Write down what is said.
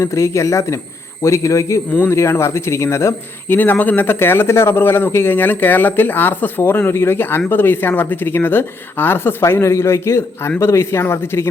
3ക്ക് എല്ലാത്തിനും ഒരു കിലോയ്ക്ക് 3 രൂപയാണ് വർദ്ധിച്ചിരിക്കുന്നത്. ഇനി നമുക്ക് ഇന്നത്തെ കേരളത്തിലെ റബ്ബർ വില നോക്കിക്കഴിഞ്ഞാലും കേരളത്തിൽ RSS 4-ന് ഒരു കിലോയ്ക്ക് 50 പൈസയാണ് വർദ്ധിച്ചിരിക്കുന്നത്. RSS 5-ന് ഒരു കിലോയ്ക്ക് 50 പൈസയാണ് വർദ്ധിച്ചിരിക്കുന്നത്.